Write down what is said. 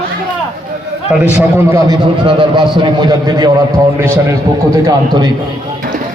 তাদের সকলকে আমি ফুরফুরা দরবার শরীফ মুজাদ্দিদিয়া অনাথ ফাউন্ডেশনের পক্ষ থেকে আন্তরিক।